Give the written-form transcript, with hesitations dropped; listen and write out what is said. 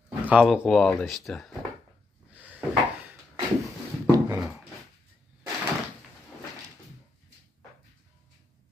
Qabul qilib oldi işte. Mana.